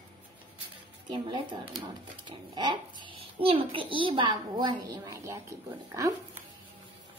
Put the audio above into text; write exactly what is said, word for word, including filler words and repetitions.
നമ്മൾ തുറന്നു കൊടുത്തിട്ടുണ്ട്. ഇനി നമുക്ക് ഈ ഭാഗവും അതേമാതിരി ആക്കി കൊടുക്കാം.